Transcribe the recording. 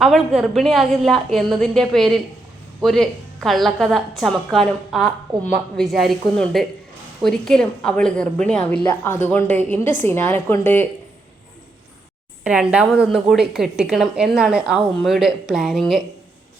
അവൾ ഗർഭിണിയാകില്ല എന്നതിന്റെ പേരിൽ ഒരു കള്ളക്കഥ ചമക്കാനും ആ ഉമ്മ വിചാരിക്കുന്നുണ്ട്. ഒരിക്കലും അവൾ ഗർഭിണിയാവില്ല, അതുകൊണ്ട് എന്റെ സിനാനെ കൊണ്ട് രണ്ടാമതൊന്നുകൂടി കെട്ടിക്കണം എന്നാണ് ആ ഉമ്മയുടെ പ്ലാനിങ്.